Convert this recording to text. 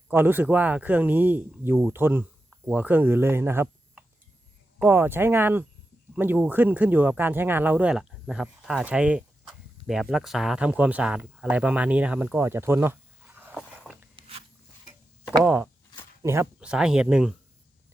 ก็รู้สึกว่าเครื่องนี้อยู่ทนกว่าเครื่องอื่นเลยนะครับ ก็ใช้งาน มันอยู่ขึ้นอยู่กับการใช้งานเราด้วยล่ะนะครับ ถ้าใช้ แบบรักษาทำความสะอาดอะไรประมาณนี้นะครับ มันก็จะทนเนาะ ก็ นี่ครับสาเหตุหนึ่ง